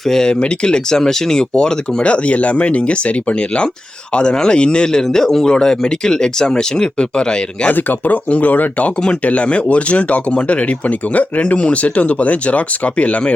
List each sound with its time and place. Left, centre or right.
0.1 s speech: centre
2.0 s speech: left
5.0 s speech: centre
7.7 s speech: left
9.2 s speech: left